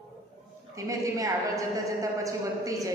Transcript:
ધીમે ધીમે આગળ જતાં જતાં પછી વધતી જાય.